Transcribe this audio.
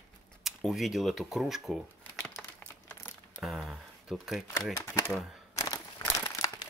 Увидел эту кружку. Тут какая-то типа.